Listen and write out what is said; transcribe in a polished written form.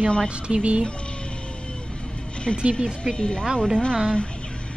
You gonna watch TV? The TV's pretty loud, huh?